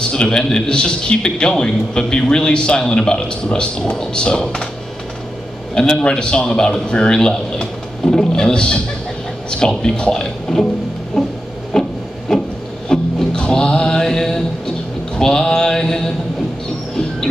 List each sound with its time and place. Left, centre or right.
0.0 s a man's voice: left
5.8 s a man's voice: left
10.5 s music: centre
11.2 s a sound: centre
11.7 s wood: centre
12.8 s music: centre
14.0 s mantra: centre